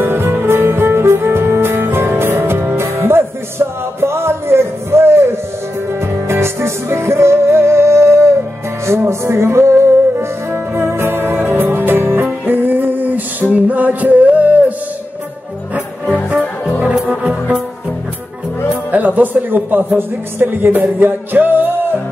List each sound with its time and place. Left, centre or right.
0.0 s music: right
17.1 s music: centre
18.9 s music: right
20.0 s speech: right
21.0 s music: right